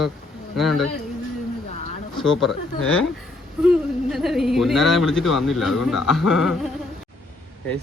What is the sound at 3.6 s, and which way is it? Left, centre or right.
Speech, centre.